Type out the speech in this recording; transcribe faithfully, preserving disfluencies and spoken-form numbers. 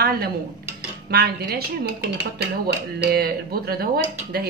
الليمون. ما عندناش ممكن نحط اللي هو البودره دوت ده.